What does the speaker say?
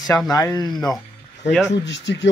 Профессионально. Хочу 10.